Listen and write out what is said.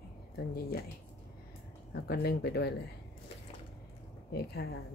ต้นใหญ่ๆ แล้วก็นึ่งไปด้วยเลย นี่ค่ะ